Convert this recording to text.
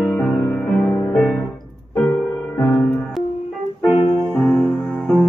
(no speech)